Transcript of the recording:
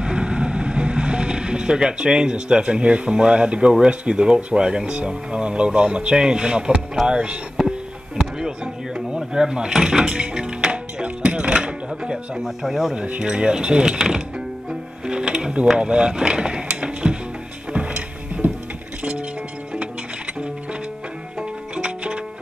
I still got chains and stuff in here from where I had to go rescue the Volkswagen, so I'll unload all my chains and I'll put my tires and wheels in here. And I want to grab my hubcaps. I never put the hubcaps on my Toyota this year yet too. I'll do all that.